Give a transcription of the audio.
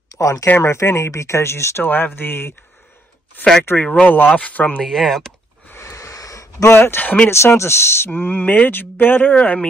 on camera, if any, because you still have the factory roll-off from the amp. But, I mean, it sounds a smidge better. I mean,